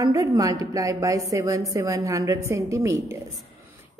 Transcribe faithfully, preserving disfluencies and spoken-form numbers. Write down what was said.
hundred multiplied by seven, seven hundred centimeters.